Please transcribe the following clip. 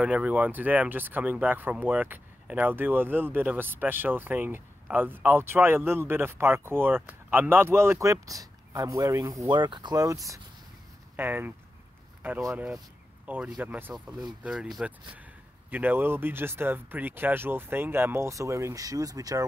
Everyone, today I'm just coming back from work and I'll do a little bit of a special thing. I'll try a little bit of parkour. I'm not well equipped. I'm wearing work clothes and I don't want to, already got myself a little dirty, but you know, it'll be just a pretty casual thing. I'm also wearing shoes which are